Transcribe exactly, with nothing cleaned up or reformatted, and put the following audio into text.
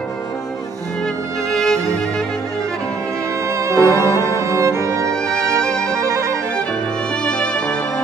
(no speech)